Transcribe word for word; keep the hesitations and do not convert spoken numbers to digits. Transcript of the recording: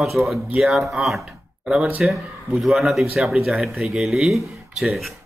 છો અગિયાર આઠ, બરાબર છે, બુધવારના દિવસે આપણી જાહેર થઈ ગયેલી છે.